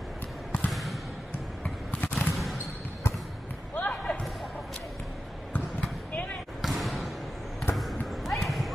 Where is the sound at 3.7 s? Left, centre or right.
Left.